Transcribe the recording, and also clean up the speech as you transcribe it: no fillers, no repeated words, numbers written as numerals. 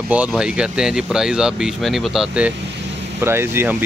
बहुत भाई कहते हैं जी प्राइस आप बीच में नहीं बताते, प्राइस जी हम।